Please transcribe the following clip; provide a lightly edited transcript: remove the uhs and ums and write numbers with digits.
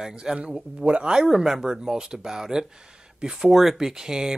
And what I remembered most about it, before it became